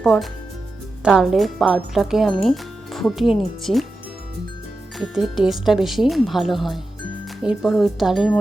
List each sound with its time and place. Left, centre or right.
0.0 s speech: centre
4.9 s speech: centre